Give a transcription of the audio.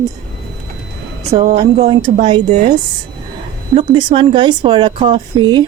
So I'm going to buy this. Look this one guys for a coffee.